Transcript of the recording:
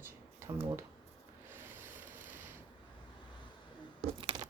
Top loader.